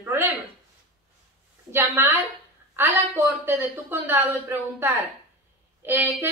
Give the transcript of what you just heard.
Problemas. Llamar a la corte de tu condado y preguntar qué